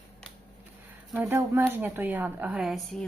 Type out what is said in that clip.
Ну, йде обмеження тої агресії.